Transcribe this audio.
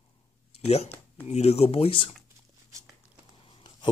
Yeah, you the good boys?